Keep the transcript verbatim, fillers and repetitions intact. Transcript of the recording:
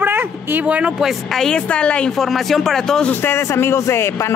Y bueno, pues ahí está la información para todos ustedes, amigos de Panorama.